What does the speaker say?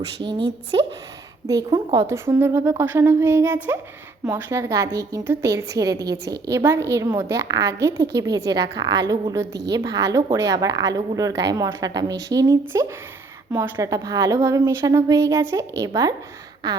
কষিয়ে নিচ্ছি। দেখুন কত সুন্দরভাবে কষানো হয়ে গেছে। মশলার গা দিয়ে কিন্তু তেল ছেড়ে দিয়েছে। এবার এর মধ্যে আগে থেকে ভেজে রাখা আলুগুলো দিয়ে ভালো করে আবার আলুগুলোর গায়ে মশলাটা মিশিয়ে নিচ্ছি। মশলাটা ভালোভাবে মেশানো হয়ে গেছে। এবার।